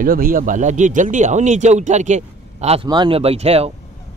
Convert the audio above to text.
Hello भैया बालाजी, जल्दी आओ नीचे उतर के, आसमान में बैठे हो।